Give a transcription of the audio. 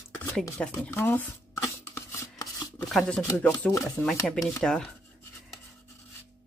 Kriege ich das nicht raus. Du kannst es natürlich auch so essen. Manchmal bin ich da.